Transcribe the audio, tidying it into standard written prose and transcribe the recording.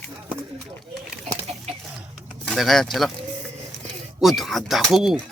দেখা যাচ্ছে না। ও দাঁত দেখো গো।